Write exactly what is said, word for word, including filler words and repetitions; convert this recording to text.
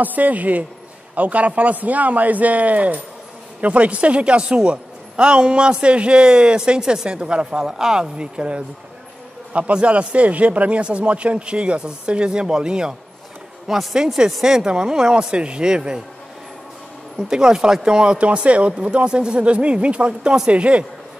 C G. Aí o cara fala assim, ah, mas é... Eu falei, que C G que é a sua? Ah, uma C G cento e sessenta, o cara fala. Ah, vi, credo. Rapaziada, C G pra mim, essas motos antigas, essas CGzinha bolinha, ó. Uma cento e sessenta, mano, não é uma C G, velho. Não tem coragem de falar que tem uma, eu tenho uma C, eu vou ter uma cento e sessenta em dois mil e vinte, falar que tem uma C G?